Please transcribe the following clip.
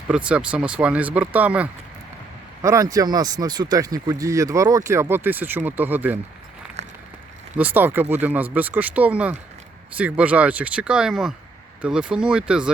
Прицеп самосвальний з бортами. Гарантія в нас на всю техніку діє 2 роки або 1000 мотогодин. Доставка буде в нас безкоштовна. Всіх бажаючих чекаємо. Телефонуйте.